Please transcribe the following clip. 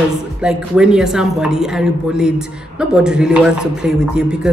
Like when you're somebody are bullied, nobody really wants to play with you because.